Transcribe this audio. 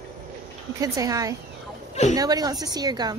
You could say hi. Nobody wants to see your gum.